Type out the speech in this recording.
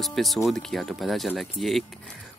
उस पर शोध किया तो पता चला कि ये एक